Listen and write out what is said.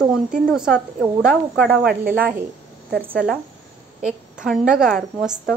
2-3 दिवसात एवढा उकाडा वाढलेला आहे, तर चला एक थंडगार मस्त.